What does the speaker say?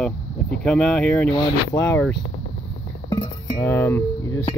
If you come out here and you want to do flowers, you just